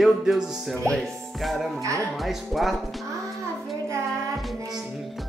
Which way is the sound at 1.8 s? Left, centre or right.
Right.